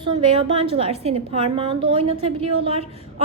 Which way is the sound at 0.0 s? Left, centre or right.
Centre.